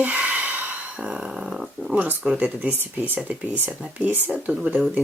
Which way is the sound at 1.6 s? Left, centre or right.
Centre.